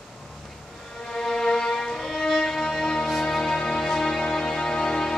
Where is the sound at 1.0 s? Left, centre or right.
Centre.